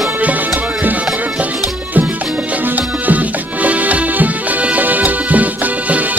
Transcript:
Compadre.